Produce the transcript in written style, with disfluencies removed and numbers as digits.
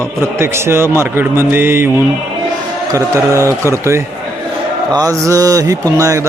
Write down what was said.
प्रत्यक्ष मार्केटमध्ये येऊन खरं तर करतोय. आज ही पुन्हा एकदा.